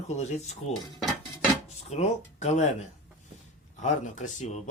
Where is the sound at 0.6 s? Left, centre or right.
Left.